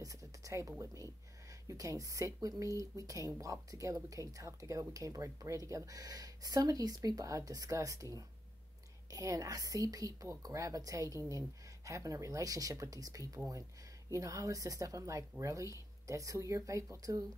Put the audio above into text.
Sit at the table with me. You can't sit with me. We can't walk together. We can't talk together. We can't break bread together. Some of these people are disgusting. And I see people gravitating and having a relationship with these people and, you know, all this stuff. I'm like, really? That's who you're faithful to?